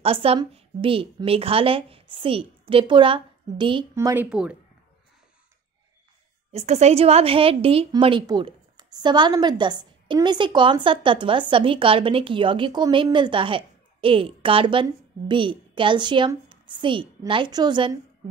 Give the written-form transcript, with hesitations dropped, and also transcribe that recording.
Assam, B Meghalaya, C Tripura, D Manipur. इसका सही जवाब है डी मणिपुर। सवाल नंबर 10, इनमें से कौन सा तत्व सभी कार्बनिक यौगिकों में मिलता है? A carbon, B calcium, C nitrogen,